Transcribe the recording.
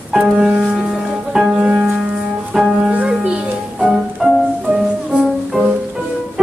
Che vuol dire?